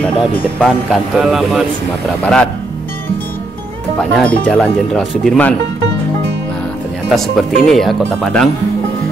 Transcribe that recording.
Berada di depan kantor Gubernur Sumatera Barat, tepatnya di Jalan Jenderal Sudirman. Nah, ternyata seperti ini ya Kota Padang.